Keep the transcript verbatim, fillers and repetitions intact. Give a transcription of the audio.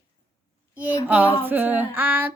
Yedi. Altı. Altı.